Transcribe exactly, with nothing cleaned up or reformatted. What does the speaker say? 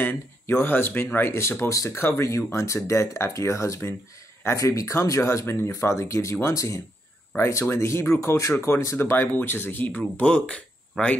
Your husband, right, is supposed to cover you unto death after your husband, after he becomes your husband and your father gives you unto him, right? So in the Hebrew culture, according to the Bible, which is a Hebrew book, right?